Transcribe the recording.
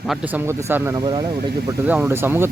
மாற்று சமூகத்தை சார்ந்த நபரால் உடைக்கப்பட்டது. அவனுடைய சமூக.